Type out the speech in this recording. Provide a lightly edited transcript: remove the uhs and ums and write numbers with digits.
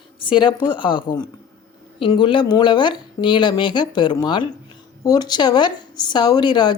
சிறப்பு ஆகும். இங்குள்ள மூலவர் நீலமேக பெருமாள், உற்சவர் சௌரிராஜ.